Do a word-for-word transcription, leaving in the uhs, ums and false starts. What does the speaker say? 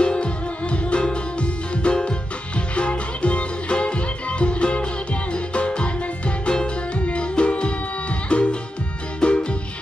Hareudang, hareudang, hareudang, panas, panas, panas.